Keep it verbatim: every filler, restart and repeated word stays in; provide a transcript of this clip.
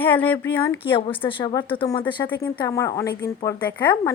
Hello everyone, কি অবস্থা সবার? তো তোমাদের সাথে কিন্তু আমার অনেক দিন পর দেখা, মানে।